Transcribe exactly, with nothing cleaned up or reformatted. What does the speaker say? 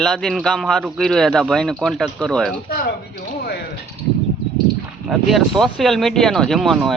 લાદીને કામ સારું કર્યું હોય તો ભાઈને કોન્ટેક્ટ કરો એમ. ઉતારો, બીજું શું હોય હવે? અત્યારે સોશિયલ મીડિયાનો જમાનો.